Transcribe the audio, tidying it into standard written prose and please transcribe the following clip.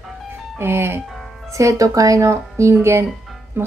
生徒会の人間も。